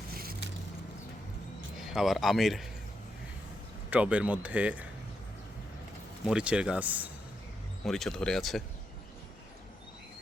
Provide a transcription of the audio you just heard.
আবার আমের টবের মধ্যে মরিচের গাছ, মরিচও ধরে আছে।